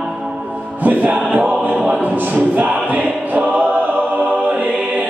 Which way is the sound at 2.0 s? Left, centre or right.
Right.